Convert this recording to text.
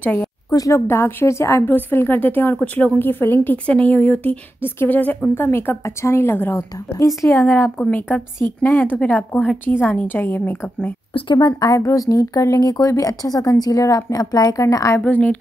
चाहिए। कुछ लोग डार्क शेड से आईब्रोज फिल कर देते हैं और कुछ लोगों की फिलिंग ठीक से नहीं हुई होती, जिसकी वजह से उनका मेकअप अच्छा नहीं लग रहा होता। इसलिए अगर आपको मेकअप सीखना है तो फिर आपको हर चीज़ आनी चाहिए मेकअप में। उसके बाद आईब्रोज नीट कर लेंगे। कोई भी अच्छा सा कंसीलर आपने अप्लाई करना है। Eyebrows NEET.